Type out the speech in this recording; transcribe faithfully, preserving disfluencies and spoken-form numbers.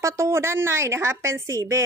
ประตูด้านในนะคะเป็นสีเบ